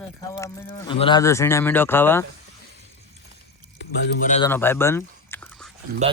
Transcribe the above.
ખાવા. વરાજો સીણા મીંડો ખાવા. બાજુ વરાજાનો ભાઈબંધ.